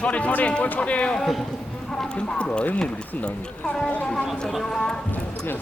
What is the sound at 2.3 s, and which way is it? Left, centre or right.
Speech, left.